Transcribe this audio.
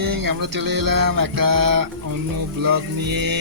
আমরা চলে এলাম একটা অন্য ব্লগ নিয়ে।